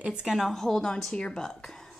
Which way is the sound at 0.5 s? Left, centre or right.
Centre.